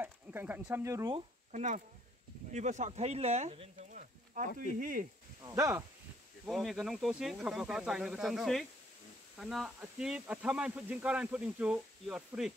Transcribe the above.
Khan khan sam je ru. Khana iba sak thai le. Atui hi. Da. Wong me ka nong to si, kha ba ka chai na ka chang si. Khana atip, atham ain phut jingkar ain phut in chu, you are free.